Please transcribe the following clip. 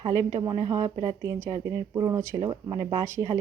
হালিমটা মনে হয় প্রায় 3-4 দিনের পুরনো ছিল, মানে বাসি হালিম।